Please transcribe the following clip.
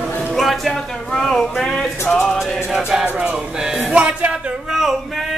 Watch out the romance, caught in a bad romance. Watch out the romance.